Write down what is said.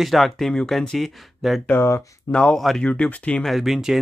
This dark theme, you can see that now our YouTube's theme has been changed.